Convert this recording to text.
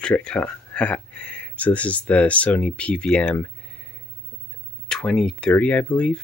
Trick, huh? So this is the Sony PVM 2030, I believe.